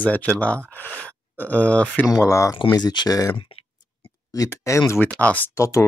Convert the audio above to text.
10 la filmul ăla, cum îi zice, It Ends With Us, totul.